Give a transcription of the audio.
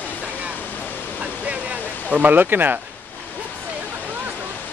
What am I looking at?